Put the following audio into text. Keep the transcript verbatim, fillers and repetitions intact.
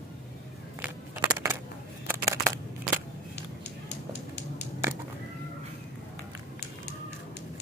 (no speech)